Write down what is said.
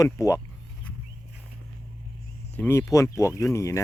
นปวก จะมีโพนปวกอยู่นี่นะ